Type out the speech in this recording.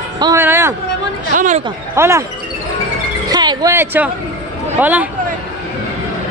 Vamos a ver allá. Vamos, Maruca. Hola. Ay, güecho. Hola.